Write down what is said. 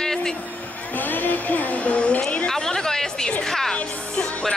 I want to go ask these cops, but